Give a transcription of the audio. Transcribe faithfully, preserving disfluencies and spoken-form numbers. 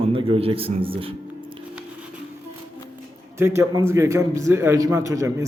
Göreceksinizdir. Tek yapmanız gereken bizi Ercüment Hocam.